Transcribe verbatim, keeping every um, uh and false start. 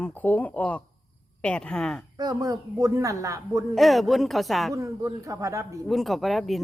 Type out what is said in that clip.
โค้งออกแปดห้า เออมือบุญนั่นล่ะ บุญ เออบุญเขาสาก บุญบุญข้าวพระดับดิน บุญเขาประดับดิน